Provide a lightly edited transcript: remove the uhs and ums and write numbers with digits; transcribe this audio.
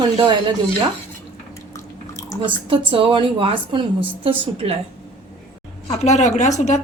थंड व्हायला देऊया. मस्त चव आणि वास पण मस्त सुटलाय. आपला रगडासुद्धा.